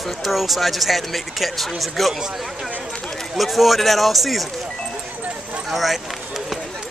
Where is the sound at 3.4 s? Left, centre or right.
Centre.